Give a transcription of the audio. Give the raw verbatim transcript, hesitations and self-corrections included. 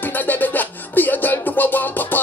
Inna the bed. Be a girl do a one papa.